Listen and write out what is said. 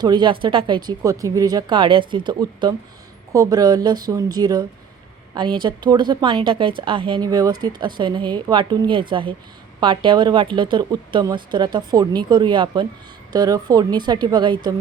थोडी जास्त टाकायची. कोथिंबीरीच्या काड्या असतील तर उत्तम. खोबरं, लसूण, जिरं आणि याच्यात थोडंसं पाणी टाकायचं आहे आणि व्यवस्थित असं आहे ना हे वाटून घ्यायचं आहे. पाट्यावर वाटलं तर उत्तमच. तर आता फोडणी करूया आपण. तर फोडणीसाठी बघा इथं.